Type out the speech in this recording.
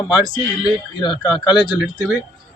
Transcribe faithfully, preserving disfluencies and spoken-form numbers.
ಮಾಡಿಸಿ ಇಲ್ಲಿ ಕಾಲೇಜಲ್ಲಿ ಇಡ್ತೀವಿ.